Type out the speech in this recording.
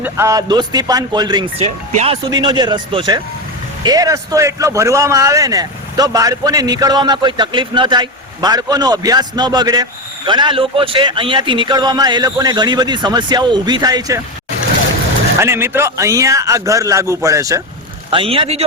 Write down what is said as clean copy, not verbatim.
આ દોસ્તી પાન cold drinks છે ત્યાં સુધીનો જે રસ્તો છે, એ રસ્તો એટલો ભરવામાં આવે ને તો બાળકોને નીકળવામાં કોઈ તકલીફ ન થાય, બાળકોનો અભ્યાસ ન બગડે. ઘણા લોકો છે અહીંયાથી નીકળવામાં એ લોકોને ઘણી બધી સમસ્યાઓ ઊભી થાય છે. અને મિત્રો, અહીંયા આ ઘર લાગુ પડે છે. અહીંયાથી જો